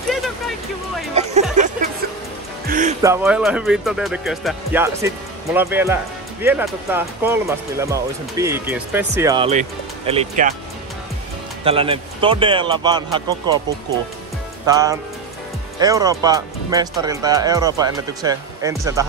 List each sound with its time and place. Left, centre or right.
1.1 s a sound: right
2.6 s music: right
3.0 s speech: centre
11.6 s speech: centre
14.7 s speech: centre